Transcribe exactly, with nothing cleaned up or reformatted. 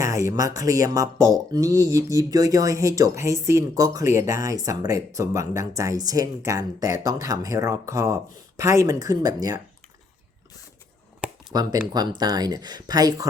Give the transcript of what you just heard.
ๆ มาเคลียร์มาโปะหนี้ยิบยิบย่อยๆ ให้จบให้สิ้นก็เคลียร์ได้สำเร็จสมหวังดังใจเช่นกัน แต่ต้องทำให้รอบคอบไพ่มันขึ้นแบบเนี้ย ความเป็นความตายเนี่ยไพ่เค